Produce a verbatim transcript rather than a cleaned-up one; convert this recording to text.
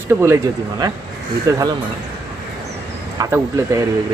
बोलायची होती मला, इथं झालं म्हणा. आता उठलं तयारी वगैरे.